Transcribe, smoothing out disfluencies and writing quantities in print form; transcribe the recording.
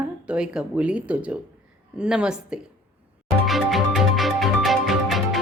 તોય કબૂલી તો જો. નમસ્તે.